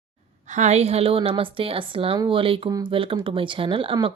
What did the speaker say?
Hi, hello, నమస్తే, అస్సలాము అలైకుం. Welcome to my channel అమ్మ.